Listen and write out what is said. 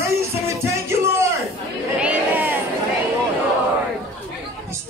Praise and we thank you, Lord. Amen.